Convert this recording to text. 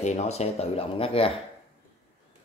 Thì nó sẽ tự động ngắt ra.